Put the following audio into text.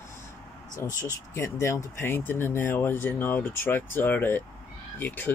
So it's just getting down to painting it now. As you know, the tracks are that you